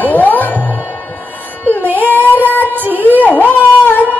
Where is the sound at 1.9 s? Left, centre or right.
Right.